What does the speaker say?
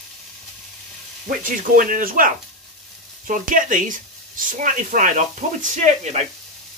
which is going in as well. So I'll get these slightly fried off, probably take me about